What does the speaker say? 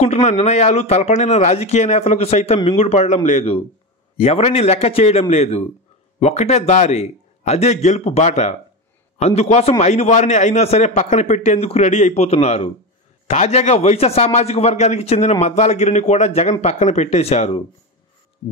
తీసుకుంటున్న నిర్ణయాలు తలపడిన రాజకీయ నేతలకు సైతం మింగుడు పడడం లేదు. ఎవరిని లెక్క చేయడం లేదు. ఒక్కటే దారి, అదే గెలుపు బాట. అందుకోసం అయిన వారిని అయినా సరే పక్కన పెట్టేందుకు రెడీ అయిపోతున్నారు. తాజాగా వైశ్య సామాజిక వర్గానికి చెందిన మద్దాలగిరిని కూడా జగన్ పక్కన పెట్టేశారు.